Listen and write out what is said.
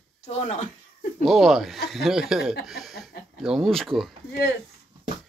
To ono. Ovaj. Jel muško? Yes.